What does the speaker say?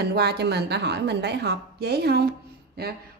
Qua cho mình, ta hỏi mình lấy hộp giấy không? Dạ.